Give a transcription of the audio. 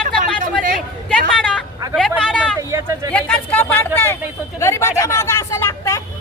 5 मध्ये ते पाडा, हे पाडा, एकच का पाडताय? गरीबाच्या मागं असं लागतंय.